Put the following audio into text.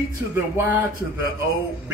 To the Y to the O.